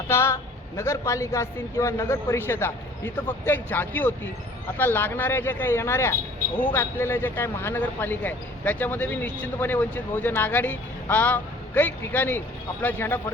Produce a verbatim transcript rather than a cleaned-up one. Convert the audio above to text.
आता नगरपालिका असतील किंवा नगर परिषदा, ही तर फक्त एक झाकी होती. आता लागणाऱ्या ज्या काही येणाऱ्या होऊ घातलेल्या ज्या काही महानगरपालिका आहे, त्याच्यामध्ये मी निश्चितपणे वंचित बहुजन आघाडी हा काही ठिकाणी आपला झेंडा फड.